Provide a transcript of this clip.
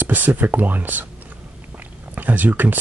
Specific ones. As you can